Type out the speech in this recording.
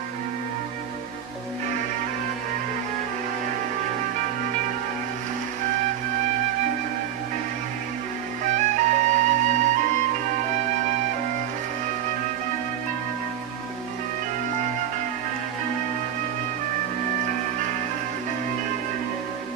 (no speech)